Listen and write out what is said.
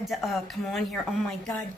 Come on here. Oh my God.